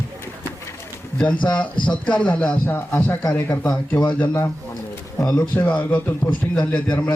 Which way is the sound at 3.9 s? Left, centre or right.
Centre.